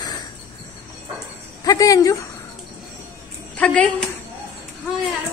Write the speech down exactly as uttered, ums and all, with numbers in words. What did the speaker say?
थक गई अंजू, थक गई? हाँ यार।